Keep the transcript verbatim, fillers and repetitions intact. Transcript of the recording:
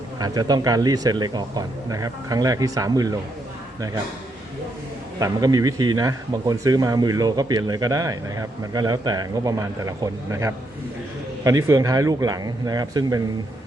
อาจจะต้องการรีดเศษเหล็กออกก่อนนะครับ ครั้งแรกที่ สามหมื่น โล นะครับ แต่มันก็มีวิธีนะ บางคนซื้อมาหมื่นโลก็เปลี่ยนเลยก็ได้นะครับ มันก็แล้วแต่งบประมาณแต่ละคนนะครับ ตอนนี้เฟืองท้ายลูกหลังนะครับ ซึ่งเป็น